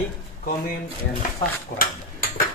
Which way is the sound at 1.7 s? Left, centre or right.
Left.